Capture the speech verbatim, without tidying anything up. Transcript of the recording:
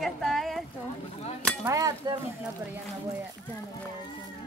Está esto. Vaya termo. No, pero ya no voy a, ya no voy a decir nada.